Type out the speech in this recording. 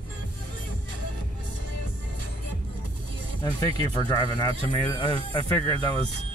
And thank you for driving out to me. I figured that was